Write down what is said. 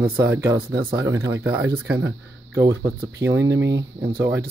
This side, goddess on that side, or anything like that. I just kind of go with what's appealing to me, and so I just